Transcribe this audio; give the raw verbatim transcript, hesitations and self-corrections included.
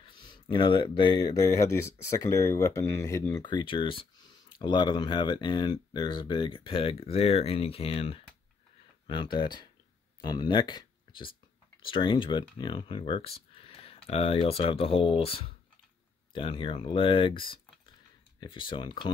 You know, that they, they had these secondary weapon hidden creatures. A lot of them have it, and there's a big peg there, and you can mount that on the neck, which is strange, but, you know, it works. Uh, you also have the holes down here on the legs, if you're so inclined.